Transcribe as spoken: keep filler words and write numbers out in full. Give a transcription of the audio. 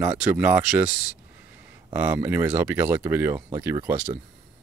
Not too obnoxious. Um, anyways, I hope you guys like the video like you requested.